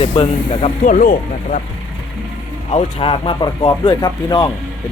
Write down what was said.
ได้เบิ่งนะครับทั่วโลกนะครับ เอาฉากมาประกอบด้วยครับพี่น้องเป็น